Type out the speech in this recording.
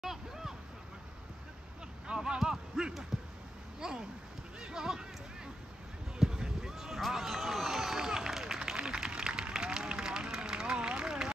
Va, va, va.